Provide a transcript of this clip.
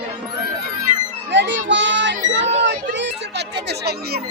Ready, 1 2 3। বাচ্চাদের সব নিয়ে।